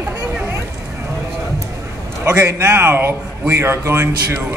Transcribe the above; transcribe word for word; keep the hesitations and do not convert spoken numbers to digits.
Okay, now we are going to.